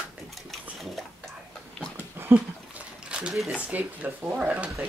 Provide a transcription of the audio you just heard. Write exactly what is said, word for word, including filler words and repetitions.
Did it escape to the floor? I don't think.